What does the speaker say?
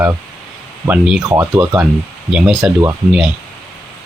วันนี้ขอตัวก่อนยังไม่สะดวกเหนื่อย